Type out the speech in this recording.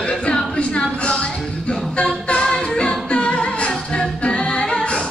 Stop pushing out the.